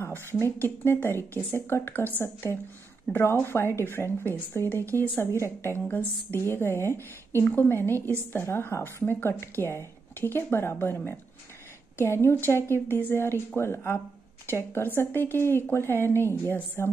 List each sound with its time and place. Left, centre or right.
0.0 s a woman's voice: left